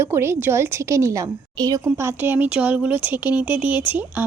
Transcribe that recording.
করে জল ছেঁকে নিলাম। এরকম পাত্রে আমি জলগুলো ছেঁকে নিতে দিয়েছি।